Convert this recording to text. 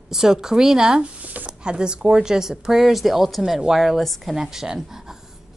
So Karina had this gorgeous, prayer is the ultimate wireless connection.